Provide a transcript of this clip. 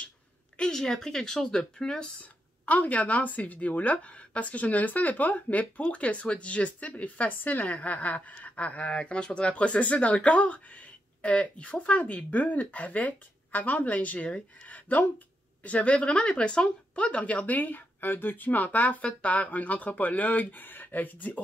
Et j'ai appris quelque chose de plus en regardant ces vidéos-là, parce que je ne le savais pas, mais pour qu'elles soient digestibles et faciles à, comment je peux dire, à processer dans le corps, il faut faire des bulles avec avant de l'ingérer. Donc, j'avais vraiment l'impression, pas de regarder un documentaire fait par un anthropologue qui dit «